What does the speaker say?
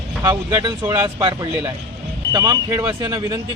हा उद्घाटन सोहळा आज पार पडलेला आहे. तमाम खेडवासियांना विनंती.